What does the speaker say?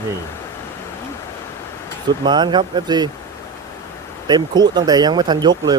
นี่ สุดหมานครับ FC เต็มคุตั้งแต่ยังไม่ทันยกเลย